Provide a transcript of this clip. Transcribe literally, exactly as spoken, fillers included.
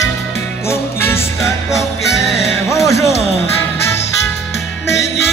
Conquista qualquer. Vamos junto. Menino.